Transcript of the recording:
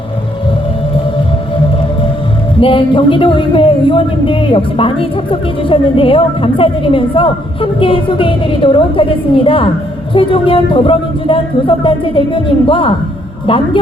네, 경기도의회 의원님들 역시 많이 참석해 주셨는데요. 감사드리면서 함께 소개해드리도록 하겠습니다. 최종현 더불어민주당 교섭단체 대표님과